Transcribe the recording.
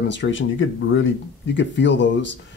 Demonstration, you could feel those.